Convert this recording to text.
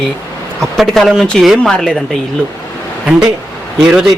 అప్పటి కాలం నుంచి ఏం మారలేదంట ఈ ఇల్లు. అంటే ఏ రోజు.